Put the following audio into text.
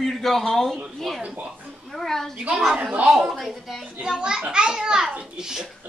You to go home? Yeah. Remember how I was You gonna have to walk. Play the dang. You know what? I love.